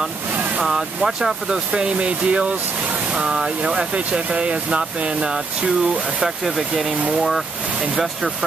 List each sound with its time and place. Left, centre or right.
0.6 s speech: centre; by 2.5 s right
3.2 s speech: centre
6.2 s speech: centre